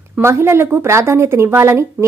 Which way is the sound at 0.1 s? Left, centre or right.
Right.